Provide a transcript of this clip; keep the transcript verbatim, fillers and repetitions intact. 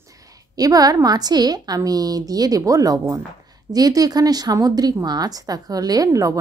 এবার মাছে আমি দিয়ে দেব লবণ। যেহেতু এখানে সামুদ্রিক মাছ, তাহলে লবণ।